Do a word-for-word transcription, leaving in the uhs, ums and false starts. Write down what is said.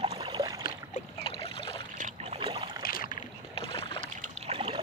(no speech)